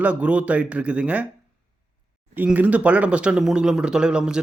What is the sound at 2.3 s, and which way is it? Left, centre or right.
Speech, right.